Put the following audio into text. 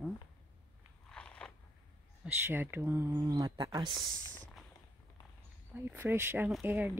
Masyadong mataas. May fresh ang air.